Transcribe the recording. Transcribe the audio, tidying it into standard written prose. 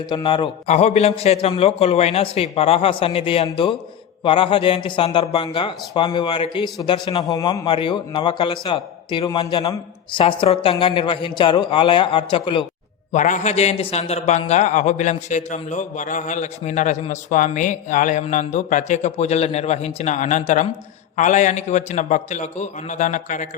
వెళ్తున్నారు. అహోబిలం క్షేత్రంలో కొలువైన శ్రీ వరాహ సన్నిధి యందు వరాహ జయంతి సందర్భంగా స్వామివారికి సుదర్శన హోమం మరియు నవకలశ తిరుమంజనం శాస్త్రోక్తంగా నిర్వహించారు ఆలయ అర్చకులు. వరాహ జయంతి సందర్భంగా అహోబిలం క్షేత్రంలో వరాహ లక్ష్మీనరసింహస్వామి ఆలయం నందు ప్రత్యేక పూజలు నిర్వహించిన అనంతరం ఆలయానికి వచ్చిన భక్తులకు అన్నదాన కార్యక్రమం.